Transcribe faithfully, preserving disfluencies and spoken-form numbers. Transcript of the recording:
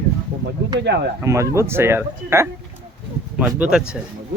મજબૂત જ આવે. મજબૂત છે યાર. હા, મજબૂત જ છે.